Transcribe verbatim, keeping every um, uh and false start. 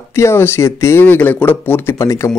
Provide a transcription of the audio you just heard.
அத்தியாவசிய தேவைகளை கூட பூர்த்தி பண்ணிக்க.